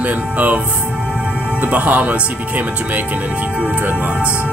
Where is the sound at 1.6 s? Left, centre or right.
Right.